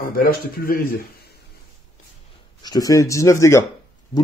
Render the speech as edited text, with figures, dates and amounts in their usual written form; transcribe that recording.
Ah ben là, je t'ai pulvérisé. Je te fais 19 dégâts.